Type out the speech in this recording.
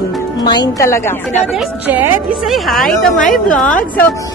Mine talaga. So there's Jed. You say hi to my vlog. So,